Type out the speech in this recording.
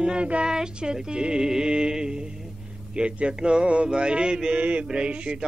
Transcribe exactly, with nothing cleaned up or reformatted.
Gacchati. Kechatno vahi.